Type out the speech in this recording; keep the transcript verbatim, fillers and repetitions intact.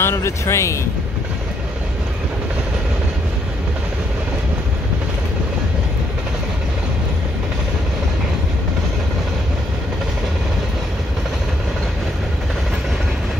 Of the train.